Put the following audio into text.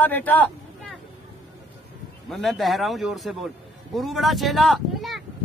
बेटा, मैं बह रहा हूं, जोर से बोल। गुरु बड़ा चेला।